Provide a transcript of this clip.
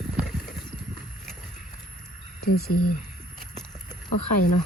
จังสี ก็ไข่เนาะ